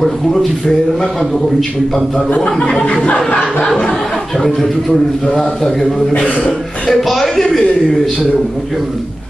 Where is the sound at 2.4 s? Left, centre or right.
Centre.